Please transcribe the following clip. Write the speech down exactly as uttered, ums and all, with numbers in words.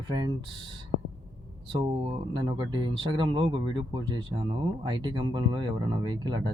Friends, so నేను ఒకటి ఇన్స్టాగ్రామ్లో ఒక వీడియో పోస్ట్ చేశాను. IT కంపెనీలో ఎవరైనా వెహికల్ అటాచ్.